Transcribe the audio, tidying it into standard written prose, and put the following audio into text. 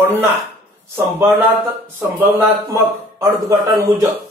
બોર્નના સંભાવનાત્મક અર્થઘટન મુજબ.